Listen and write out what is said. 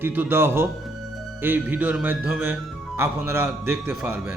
তিতুদহ এই ভিডিওর মাধ্যমে আপনারা দেখতে পারবেন।